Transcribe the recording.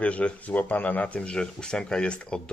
że złapana na tym, że ósemka jest od